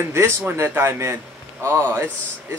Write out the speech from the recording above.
And this one that I'm in, oh, it's